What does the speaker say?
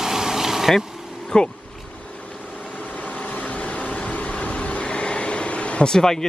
Okay, cool. Let's see if I can get